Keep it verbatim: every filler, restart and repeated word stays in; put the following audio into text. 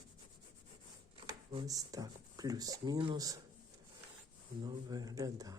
Ось так, плюс-мінус воно виглядає.